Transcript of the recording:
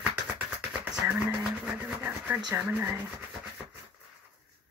Gemini, what do we got for Gemini?